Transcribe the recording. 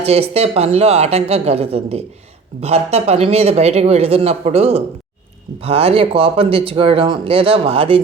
చేస్తే పనిలో ఆటంకం కలుగుతుంది. భర్త పని మీద బయటకు వెళుతున్నప్పుడు భార్య కోపం తెచ్చుకోవడం లేదా.